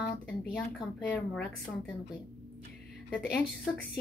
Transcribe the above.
And beyond compare more excellent than we. That the angels.